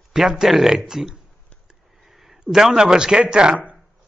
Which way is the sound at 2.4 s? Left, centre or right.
Centre.